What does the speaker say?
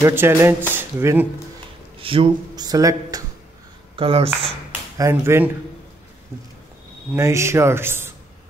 Your challenge win, you select colors and win nice shirts.